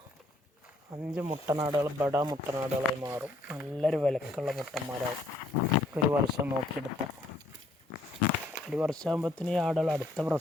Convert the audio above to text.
5 മുട്ടനാടുകൾ ബഡാ മുട്ടനാടുകളായി മാറും. നല്ലൊരു വിലക്കുള്ള മുട്ടന്മാരാവും ഒരു വർഷം നോക്കിയെടുത്താൽ. ഒരു വർഷമാകുമ്പോഴത്തേന് ഈ ആടുകൾ അടുത്ത.